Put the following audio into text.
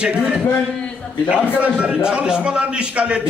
Lütfen arkadaşlar Çalışmalarını işgal.